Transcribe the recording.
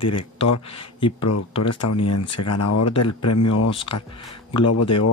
Director y productor estadounidense, ganador del premio Oscar, Globo de Oro.